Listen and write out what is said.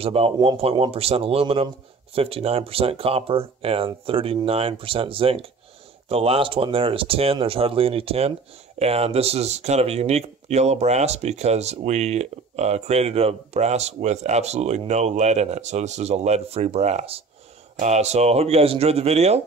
There's about 1.1% aluminum, 59% copper, and 39% zinc. The last one there is tin. There's hardly any tin. And this is kind of a unique yellow brass because we created a brass with absolutely no lead in it. So this is a lead-free brass. So I hope you guys enjoyed the video.